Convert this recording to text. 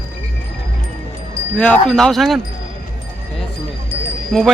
हे आपलं नाव सांगा ना. मोबाईल.